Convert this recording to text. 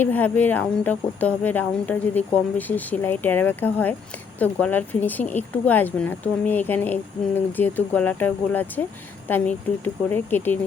এইভাবে রাউন্ডটা করতে হবে। রাউন্ডটা যদি কম বেশি সেলাই টেরা হয় তো গলার ফিনিশিং একটুকু আসবে না। তো আমি এখানে যেহেতু গলাটা গোল আছে, তা আমি একটু একটু করে কেটে।